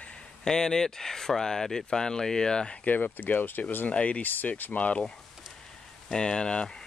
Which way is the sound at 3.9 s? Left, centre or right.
Left.